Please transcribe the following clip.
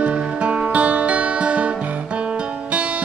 (no speech)